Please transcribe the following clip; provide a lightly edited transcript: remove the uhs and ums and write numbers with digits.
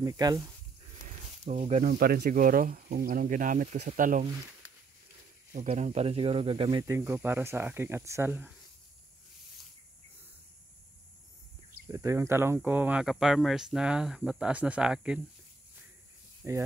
Chemical. So ganun pa rin siguro kung anong ginamit ko sa talong. So ganun pa rin siguro gagamitin ko para sa aking atsal. So, ito yung talong ko mga ka-farmers na mataas na sa akin. Ayan.